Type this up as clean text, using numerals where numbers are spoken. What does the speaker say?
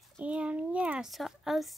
And yeah, so I'll